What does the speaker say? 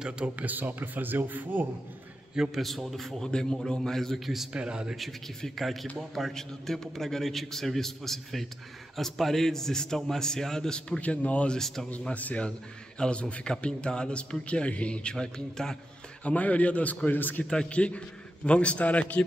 Eu estou o pessoal para fazer o forro e o pessoal do forro demorou mais do que o esperado. Eu tive que ficar aqui boa parte do tempo para garantir que o serviço fosse feito. As paredes estão maciadas porque nós estamos maciando. Elas vão ficar pintadas porque a gente vai pintar. A maioria das coisas que está aqui vão estar aqui.